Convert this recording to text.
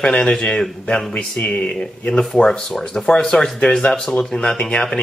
Energy than we see in the Four of Swords. The Four of Swords, there is absolutely nothing happening.